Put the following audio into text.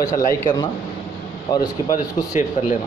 ऐसा लाइक करना और उसके बाद इसको सेव कर लेना।